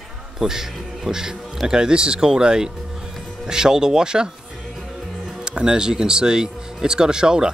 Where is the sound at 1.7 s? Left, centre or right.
Right.